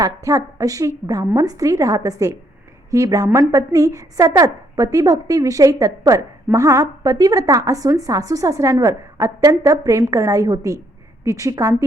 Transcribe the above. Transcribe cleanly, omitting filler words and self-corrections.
प्रख्यात अशी ब्राह्मण स्त्री राहत असे. ही ब्राह्मण पत्नी सतत पतिभक्तीविषयी तत्पर, महापतिव्रता असून सासू सासऱ्यांवर अत्यंत प्रेम करणारी होती. तिची कांती.